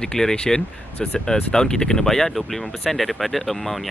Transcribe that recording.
Declaration. So setahun kita kena bayar 25% daripada amount yang